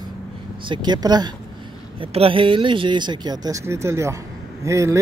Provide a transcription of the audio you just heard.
Isso aqui é pra reeleger isso aqui, ó. Tá escrito ali, ó.